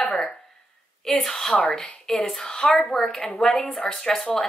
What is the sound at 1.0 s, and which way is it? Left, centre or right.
A woman's voice, centre.